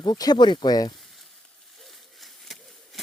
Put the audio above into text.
캐버릴 거예요.